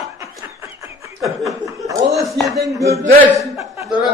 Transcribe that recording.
Alys yerden gördüm. Geç.